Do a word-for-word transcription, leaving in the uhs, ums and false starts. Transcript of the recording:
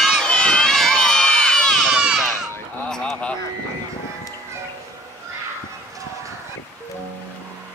好好好。